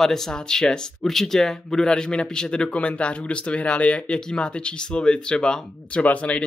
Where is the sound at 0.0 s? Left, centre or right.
Centre.